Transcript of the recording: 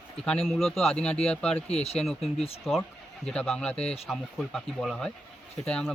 এখানে মূলত আদিনা ডিয়ার পার্কে এশিয়ান ওপেন বিল স্টর্ক, যেটা বাংলাতে শামুকখোল পাখি বলা হয়, সেটাই আমরা।